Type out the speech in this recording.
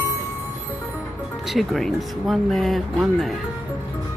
Two greens, one there, one there.